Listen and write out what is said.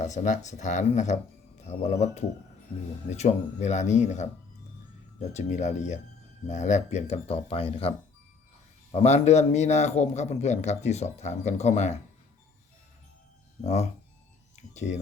าสนสถานนะครับถาวรวัตถุอยู่ในช่วงเวลานี้นะครับ เราจะมีรายละเอียดมาแลกเปลี่ยนกันต่อไปนะครับ ประมาณเดือนมีนาคมครับเพื่อนๆครับที่สอบถามกันเข้ามา เนาะ โอเค